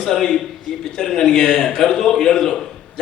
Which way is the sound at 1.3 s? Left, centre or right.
Centre.